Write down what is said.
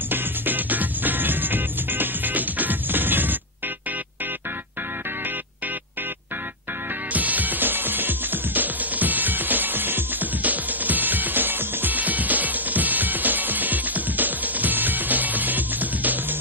(no speech)